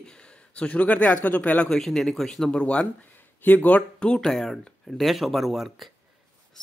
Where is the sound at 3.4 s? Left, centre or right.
Left.